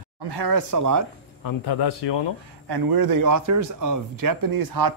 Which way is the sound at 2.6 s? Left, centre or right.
Right.